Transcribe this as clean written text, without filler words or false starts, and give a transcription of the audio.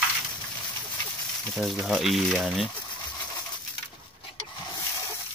Biraz daha iyi yani.